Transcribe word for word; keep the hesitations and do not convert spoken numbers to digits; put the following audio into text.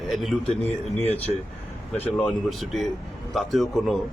এনএলইউতে নিয়েছে, ন্যাশনাল ল ইউনিভার্সিটি, তাতেও কোনো।